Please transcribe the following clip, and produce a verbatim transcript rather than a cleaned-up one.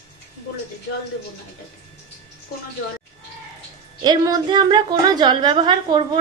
বলে দে, জল দেবো না এটাতে, কোনো জল। এর মধ্যে আমরা কোনো জল ব্যবহার করব।